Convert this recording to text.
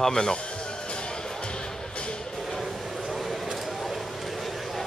Haben wir noch.